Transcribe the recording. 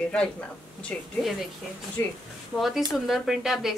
Right ma'am जी जी, ये देखिए जी, बहुत ही सुंदर प्रिंट है, आप देख।